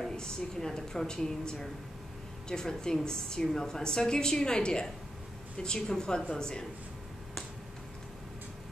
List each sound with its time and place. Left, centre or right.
0.0 s a woman's voice: centre